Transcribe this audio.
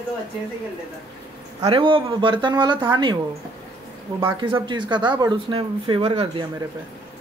तो अच्छे से कर लेता। अरे वो बर्तन वाला था नहीं, वो बाकी सब चीज़ का था, बट उसने फेवर कर दिया मेरे पे।